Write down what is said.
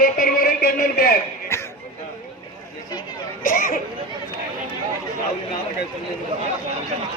Ratan More, Kannan bag.